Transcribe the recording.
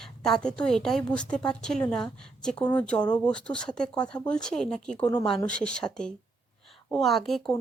তাতে তো এটাই বুঝতে পারছিল না যে কোনো জড়বস্তুর সাথে কথা বলছে নাকি কোনো মানুষের সাথে। ও আগে।